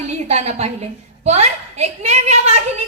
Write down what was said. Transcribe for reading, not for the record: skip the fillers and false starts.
लिहिताना पाहिले, पण एकमेव या वाघिणी.